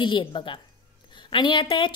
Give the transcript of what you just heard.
दिली आहेत बघा. आणि आता या